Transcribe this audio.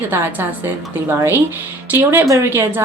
သာကျဆင်းနေပါတယ်။တရုတ်နဲ့အမေရိကန်ကြား